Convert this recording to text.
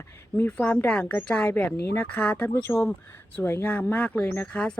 มีความด่างกระจายแบบนี้นะคะ ท่านผู้ชมสวยงามมากเลยนะคะ